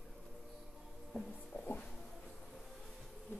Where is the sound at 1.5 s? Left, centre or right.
Left.